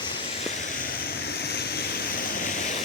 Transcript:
(no speech)